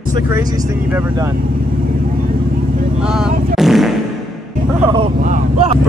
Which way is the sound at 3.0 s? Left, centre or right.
Centre.